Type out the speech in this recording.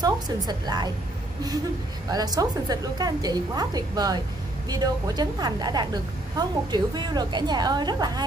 Sốt sình sịch lại. Gọi là sốt sình sịch luôn các anh chị, quá tuyệt vời. Video của Trấn Thành đã đạt được hơn 1 triệu view rồi cả nhà ơi, rất là hay.